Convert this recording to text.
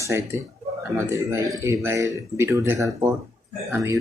রাজশাহীতে। আমাদের ভাই, এই ভাইয়ের ভিডিও দেখার পর আমি।